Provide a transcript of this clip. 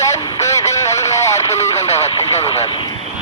2 দিন হইলো 48 ঘন্টা, ঠিক আছে স্যার।